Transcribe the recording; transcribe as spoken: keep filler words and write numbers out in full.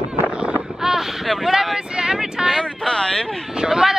Ah, whatever Every time. is, yeah, every time. Every time. The weather.